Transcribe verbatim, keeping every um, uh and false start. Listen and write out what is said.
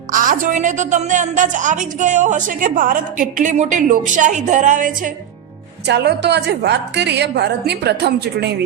આ જોઈને તો તમને અંદાજ આવી જ ગયો હશે કે ભારત કેટલી મોટી લોકશાહી ધરાવે છે. ચાલો તો આજે વાત કરીએ ભારતની પ્રથમ ચૂંટણી.